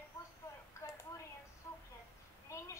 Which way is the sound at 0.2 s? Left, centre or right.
Left.